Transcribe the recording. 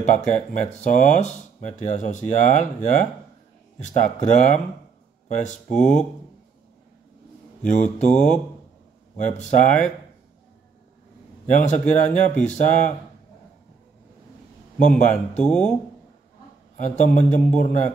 Pakai medsos, media sosial ya, Instagram, Facebook, YouTube, website yang sekiranya bisa membantu atau menyempurnakan.